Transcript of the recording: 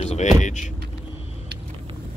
Of age.